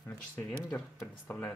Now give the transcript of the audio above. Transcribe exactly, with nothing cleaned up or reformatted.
На часы Wenger предоставляют.